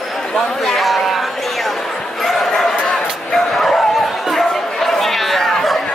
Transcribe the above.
Bon dia. Bon dia.